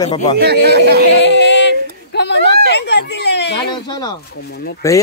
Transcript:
Papá. Como no tengo, así le ve. Dale, solo. Como no.